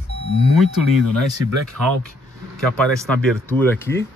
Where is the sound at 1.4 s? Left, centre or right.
Right.